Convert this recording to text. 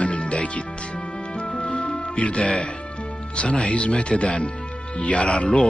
Önünde git. Bir de sana hizmet eden, yararlı.